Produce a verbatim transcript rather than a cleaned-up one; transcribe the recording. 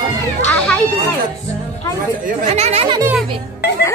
Ah, hi, hi. Ana, ana, ana, ana.